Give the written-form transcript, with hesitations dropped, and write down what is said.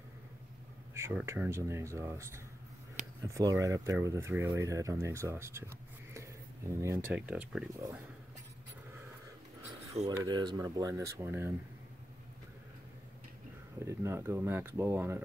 Short turns on the exhaust. And flow right up there with the 308 head on the exhaust too. And the intake does pretty well. For what it is, I'm going to blend this one in. I did not go max bowl on it.